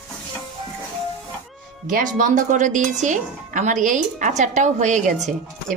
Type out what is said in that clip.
Gas বন্ধ করে দিয়েছি। আমার এই আচারটাও হয়ে গেছে।